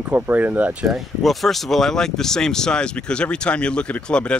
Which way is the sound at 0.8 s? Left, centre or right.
Centre.